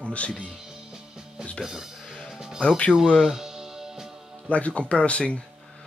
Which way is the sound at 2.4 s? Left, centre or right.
Centre.